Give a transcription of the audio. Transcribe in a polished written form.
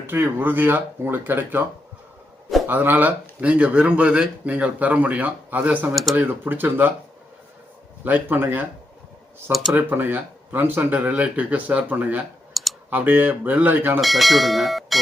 வெற்றி உறுதியாக உங்களுக்கு கிடைக்கும். அதனால் நீங்கள் விரும்புவதை நீங்கள் பெற முடியும். அதே சமயத்தில் இது பிடிச்சிருந்தா லைக் பண்ணுங்கள், சப்ஸ்கிரைப் பண்ணுங்கள், ஃப்ரெண்ட்ஸ் அண்ட் ரிலேட்டிவ்க்கு ஷேர் பண்ணுங்கள். அப்படியே பெல் ஐக்கானை தட்டி விடுங்க.